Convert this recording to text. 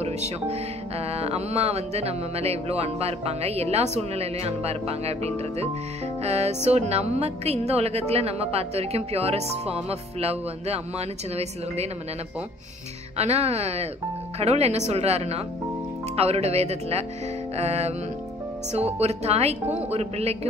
ஒரு விஷயம். அம்மா வந்து நம்ம மேலே எவ்வளோ அன்பாக இருப்பாங்க, எல்லா சூழ்நிலையிலையும் அன்பாக இருப்பாங்க அப்படின்றது. ஸோ நமக்கு இந்த உலகத்தில் நம்ம பார்த்த வரைக்கும் purest form of love வந்து அம்மான்னு சின்ன வயசுலேருந்தே நம்ம நினைப்போம். ஆனால் கடவுள் என்ன சொல்கிறாருன்னா அவரோட வேதத்தில், ஸோ ஒரு தாய்க்கும் ஒரு பிள்ளைக்கும்.